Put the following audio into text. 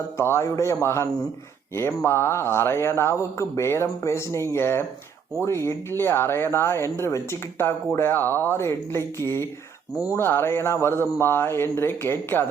தாயுடைய மகன், ஏம்மா அரையனாவுக்கு பேரம் பேசினீங்க, ஒரு இட்லி அரையனா என்று வச்சுக்கிட்டா கூட 6 இட்லிக்கு 3 அரையனா வருதும்மா என்று கேட்காத.